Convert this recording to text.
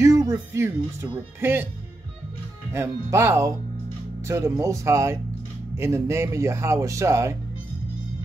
You refuse to repent and bow to the Most High in the name of Yahawashi.